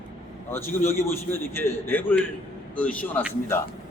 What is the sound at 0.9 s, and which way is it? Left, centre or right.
A man's voice, centre.